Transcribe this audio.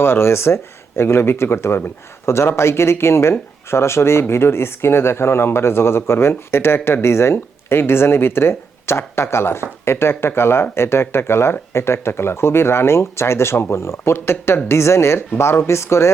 দেওয়া রয়েছে, এগুলো বিক্রি করতে পারবেন। তো যারা পাইকারি কিনবেন সরাসরি ভিডিওর স্ক্রিনে দেখানো নাম্বারে যোগাযোগ করবেন। এটা একটা ডিজাইন, এই ডিজাইনের ভিতরে চারটা কালার, এটা একটা কালার, এটা একটা কালার, এটা একটা কালার, খুবই রানিং, চাহিদা সম্পন্ন। প্রত্যেকটা ডিজাইনের 12 পিস করে।